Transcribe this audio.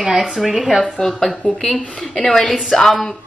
It's really helpful pag cooking. Anyway, let's